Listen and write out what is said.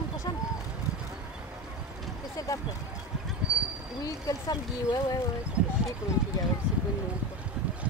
Prochaine. Que celle d'après. Oui, que le samedi, ouais. Ça fait chier quand même qu'il y a aussi peu de monde, quoi.